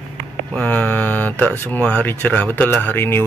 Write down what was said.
Tak semua hari cerah. Betul lah hari ni.